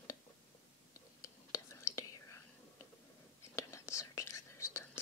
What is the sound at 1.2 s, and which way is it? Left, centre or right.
Whispering, left.